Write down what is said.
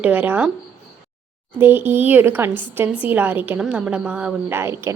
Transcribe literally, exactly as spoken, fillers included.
വരാം. ദേ ഈ ഒരു കൺസിസ്റ്റൻസിയിലായിരിക്കണം നമ്മുടെ മാവ് ഉണ്ടായിരിക്കാൻ.